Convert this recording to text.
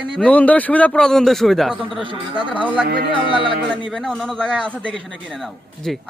নতুনদের সুবিধা, পুরাতনদের সুবিধা। স্বতন্ত্র সুবিধা, তাদের ভালো লাগবে না, ভালো লাগবে না নিবে না, অন্যান্য জায়গায় আছে দেখে শুনে কিনে নাও। জি।